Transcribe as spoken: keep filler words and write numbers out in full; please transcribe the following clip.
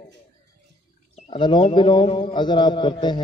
अनुलोम विलोम अगर आप करते हैं।